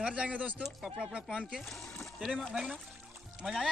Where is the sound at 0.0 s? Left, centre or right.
Right.